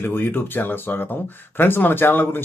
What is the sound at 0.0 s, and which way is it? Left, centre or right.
Speech, left.